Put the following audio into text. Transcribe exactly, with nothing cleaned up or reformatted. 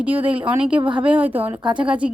Video দেখলে অনেকে ভাবে হয়তো কাছাকাছি।